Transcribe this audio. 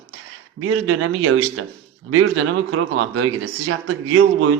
Bir dönemi yağışlı, bir dönemi kurak olan bölgede sıcaklık yıl boyunca